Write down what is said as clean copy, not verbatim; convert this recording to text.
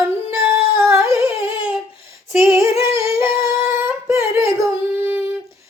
சொன்னாலே சீரெல்லாம் பெருகும்.